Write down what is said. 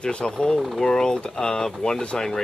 There's a whole world of one design.